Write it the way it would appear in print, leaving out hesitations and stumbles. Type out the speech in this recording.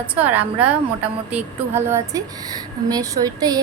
আছো, আর আমরা মোটামুটি একটু ভালো আছি। মেয়ের শরীরটাই।